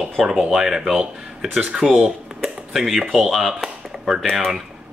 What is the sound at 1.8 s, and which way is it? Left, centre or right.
Speech, centre.